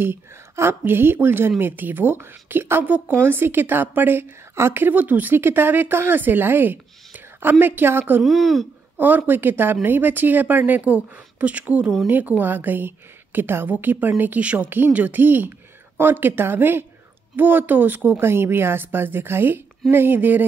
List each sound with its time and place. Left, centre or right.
0.0 s a woman's voice: right
8.2 s speech: centre
8.9 s a woman's voice: right
14.4 s a woman's voice: right